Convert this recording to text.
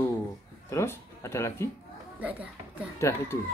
Terus ada lagi? Enggak ada. Udah itu.